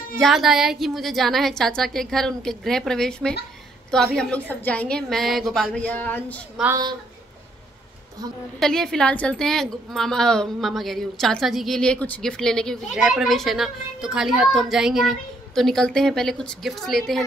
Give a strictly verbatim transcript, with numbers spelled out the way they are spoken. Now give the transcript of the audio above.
याद आया है कि मुझे जाना है चाचा के घर, उनके गृह प्रवेश में। तो अभी हम लोग सब जाएंगे, मैं, गोपाल भैया, अंश, माँ। तो हम चलिए फिलहाल चलते हैं मामा मामा कह रही हूँ चाचा जी के लिए कुछ गिफ्ट लेने के, क्योंकि गृह प्रवेश है ना, तो खाली हाथ तो हम जाएंगे नहीं। तो निकलते हैं, पहले कुछ गिफ्ट्स लेते हैं।